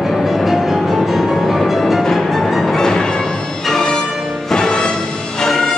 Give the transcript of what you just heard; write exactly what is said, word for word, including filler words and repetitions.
(no speech)